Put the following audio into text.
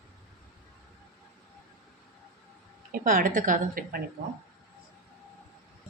இப்போ அடுத்த காதும் ஃபிட் பண்ணிப்போம்.